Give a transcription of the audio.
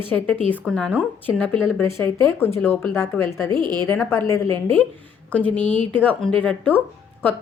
అయితే తీసుకున్నాను. చిన్నపిల్లల బ్రష్ అయితే కొంచెం లోపల దాకా వెళ్తుంది, ఏదైనా పర్లేదులేండి, కొంచెం నీట్గా ఉండేటట్టు. కొత్త.